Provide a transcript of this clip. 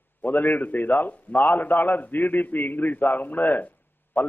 முதலீடு செய்தால் $4 GDP increase ஆகும்னு.